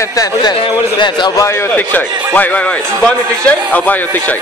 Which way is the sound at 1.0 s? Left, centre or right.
Left.